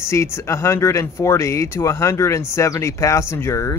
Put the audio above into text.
Seats 140 to 170 passengers.